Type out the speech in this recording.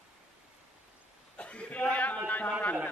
कृपया अपना स्थान।